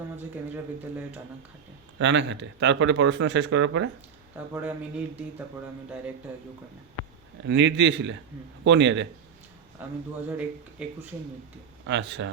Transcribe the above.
হচ্ছে কেন্দ্রীয় বিদ্যালয় রানাঘাটে। রানাঘাটে। তারপরে পড়াশোনা শেষ করার পরে? তারপরে আমি নিট দিই, তারপরে আমি ডাইরেক্ট ইউক্রেনে। নিট দিয়েছিলে? হুম। কোন ইয়ারে? আমি 2021-এ নিট দিই। আচ্ছা।